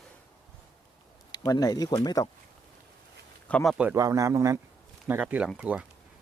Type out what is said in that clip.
วันไหนที่ฝนไม่ตก เขามาเปิดวาล์วน้ำตรงนั้นนะครับ ที่หลังครัว